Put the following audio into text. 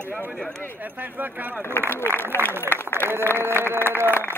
ئێرە، ئێرە، ئێرە، ئێرە.